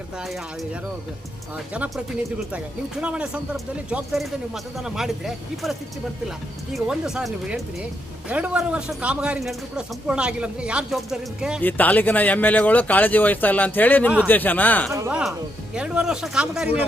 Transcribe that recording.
ಯಾರೋ ಜನಪ್ರತಿನಿಧಿಗಳು ತಾಗ ನೀವು ಚುನಾವಣೆ ಸಂದರ್ಭದಲ್ಲಿ ಜವಾಬ್ದಾರಿಯಿಂದ ನೀವು ಮತದಾನ ಮಾಡಿದ್ರೆ ಈ ಪರಿಸ್ಥಿತಿ ಬರ್ತಿಲ್ಲ. ಈಗ ಒಂದು ಸಾರಿ ನೀವು ಹೇಳ್ತೀನಿ, 2.5 ವರ್ಷ ಕಾಮಗಾರಿ ನಡೆದು ಕೂಡ ಸಂಪೂರ್ಣ ಆಗಿಲ್ಲ ಅಂದ್ರೆ ಯಾರು ಜವಾಬ್ದಾರಿ ಇದಕ್ಕೆ? ಈ ತಾಲೂಕಿನ MLAಗಳು ಕಾಳಜಿ ವಹಿಸ್ತಾ ಇಲ್ಲ ಅಂತ ಹೇಳಿ ನಿಮ್ಮ ಉದ್ದೇಶನಾ? ಅಲ್ವಾ? 2.5 ವರ್ಷ ಕಾಮಗಾರಿ.